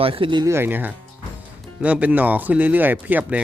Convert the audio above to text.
อยขึ้นเรื่อยๆเนี่ยฮะ เริ่มเป็นหน่อขึ้นเรื่อยๆ เพียบเลย